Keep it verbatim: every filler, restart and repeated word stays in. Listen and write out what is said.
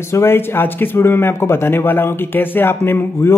So guys, आज की इस वीडियो में मैं आपको बताने वाला हूं कि कैसे आपने वीवो।